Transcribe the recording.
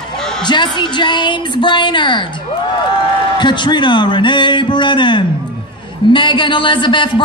Jesse James Brainerd. Katrina Renee Brennan. Megan Elizabeth.